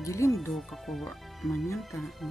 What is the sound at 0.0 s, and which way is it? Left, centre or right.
Speech, left.